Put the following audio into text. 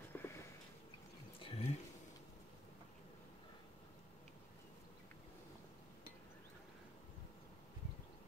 Okay.